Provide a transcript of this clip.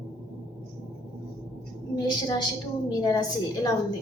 మేషరాశి టు మీనరాశి ఎలా ఉంది?